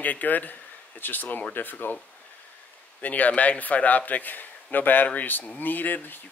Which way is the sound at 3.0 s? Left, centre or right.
Left.